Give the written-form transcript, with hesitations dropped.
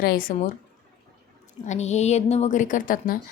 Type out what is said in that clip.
आहे समोर. आणि हे यज्ञ वगैरे करतात ना.